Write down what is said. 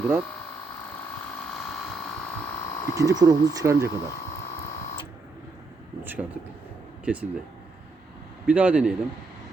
Durar. İkinci profilimizi çıkarınca kadar. Bunu çıkarttık. Kesildi. Bir daha deneyelim.